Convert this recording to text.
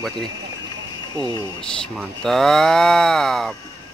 Buat ini. Mantap.